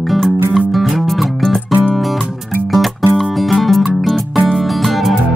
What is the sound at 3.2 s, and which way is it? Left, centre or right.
Music, centre.